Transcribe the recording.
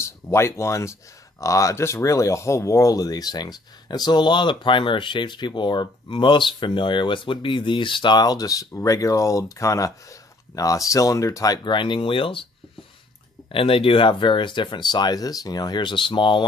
White ones, just really a whole world of these things. And so a lot of the primary shapes people are most familiar with would be these style, just regular old kind of cylinder type grinding wheels. And they do have various different sizes. You know, here's a small one.